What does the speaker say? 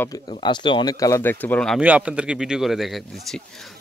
আসলে অনেক কালার দেখতে পারবেন। আমিও আপনাদেরকে ভিডিও করে দেখা দিচ্ছি।